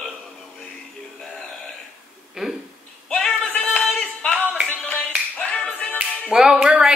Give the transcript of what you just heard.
Well, we're right